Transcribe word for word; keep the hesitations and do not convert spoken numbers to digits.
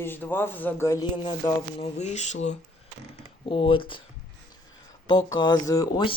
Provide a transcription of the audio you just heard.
два взагалі недавно вийшло. От. Показую. Ось.